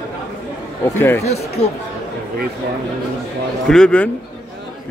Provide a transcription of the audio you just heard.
Okey. First Club. Kulübün.